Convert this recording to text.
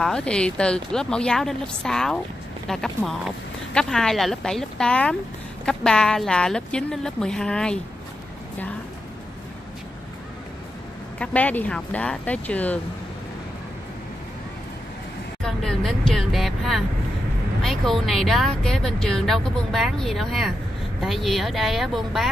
Thì từ lớp mẫu giáo đến lớp 6 là cấp 1, cấp 2 là lớp 7, lớp 8, cấp 3 là lớp 9 đến lớp 12. Đó. Các bé đi học đó, tới trường. Con đường đến trường đẹp ha. Mấy khu này đó, kế bên trường đâu có buôn bán gì đâu ha. Tại vì ở đây á, buôn bán.